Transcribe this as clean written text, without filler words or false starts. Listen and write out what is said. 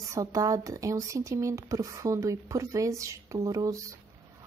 Saudade é um sentimento profundo e, por vezes, doloroso.